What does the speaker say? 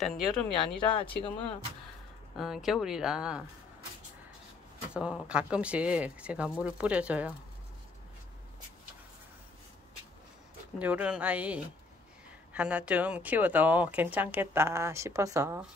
일단 여름이 아니라 지금은 겨울이라 그래서 가끔씩 제가 물을 뿌려줘요. 근데 이런 아이 하나 좀 키워도 괜찮겠다 싶어서.